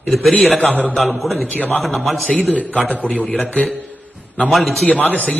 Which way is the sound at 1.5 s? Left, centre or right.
Left.